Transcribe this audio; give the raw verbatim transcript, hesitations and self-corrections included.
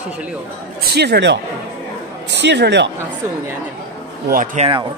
七十六。七十六，七十六。啊，四五年的。我天啊！